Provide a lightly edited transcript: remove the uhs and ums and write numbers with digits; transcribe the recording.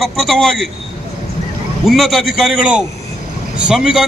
ಪ್ರಪ್ರಥಮವಾಗಿ ಉನ್ನತ ಅಧಿಕಾರಿಗಳು ಸಂವಿಧಾನ.